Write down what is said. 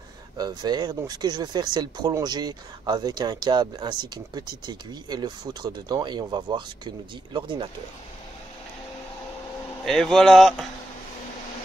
vert. Donc ce que je vais faire, c'est le prolonger avec un câble ainsi qu'une petite aiguille et le foutre dedans, et on va voir ce que nous dit l'ordinateur. Et voilà.